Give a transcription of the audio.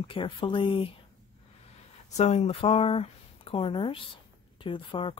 Carefully sewing the far corners to the far